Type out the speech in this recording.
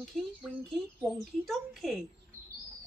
Winky, Winky, Wonky Donkey.